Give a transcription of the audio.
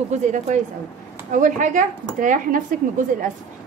الجزء ده كويس قوي. أول حاجة بتريحي نفسك من الجزء الأسفل.